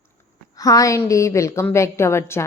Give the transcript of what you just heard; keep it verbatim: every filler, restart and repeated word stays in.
Hi అండి, welcome back to our channel.